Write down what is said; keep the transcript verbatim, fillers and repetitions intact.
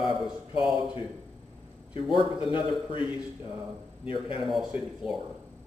I was called to, to work with another priest uh, near Panama City, Florida.